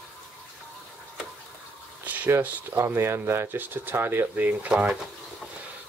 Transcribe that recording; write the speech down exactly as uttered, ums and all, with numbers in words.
Just on the end there, just to tidy up the incline.